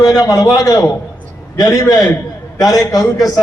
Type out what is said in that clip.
એને મળવા ગયો ગેનીબેન, ત્યારે કહ્યું કે.